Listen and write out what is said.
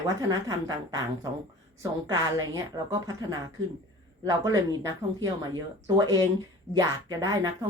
วัฒนธรรมต่างๆสงกรานต์อะไรเงี้ยเราก็พัฒนาขึ้น เราก็เลยมีนักท่องเที่ยวมาเยอะ ตัวเองอยากจะได้นักท่อง